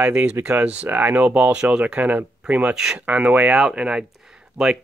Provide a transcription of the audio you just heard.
These because I know ball shells are kind of pretty much on the way out, and I like